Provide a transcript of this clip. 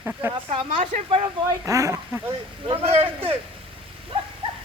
തമാശ ഇപ്പോഴും പോയിട്ട്. എടുത്ത്.